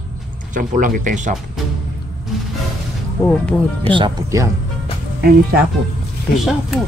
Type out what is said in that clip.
Sampulan kita yung sapot. Oh, puta. Yung sapot yan. Ay, sapot. Yung sapot.